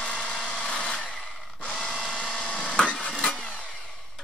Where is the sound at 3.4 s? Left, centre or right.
Left.